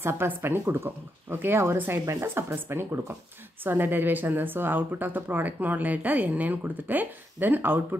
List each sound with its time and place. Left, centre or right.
0.0 s a woman's voice: right